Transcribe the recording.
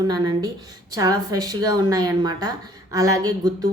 ఉన్నానండి. చాలా ఫ్రెష్గా ఉన్నాయన్నమాట. అలాగే గుత్తు.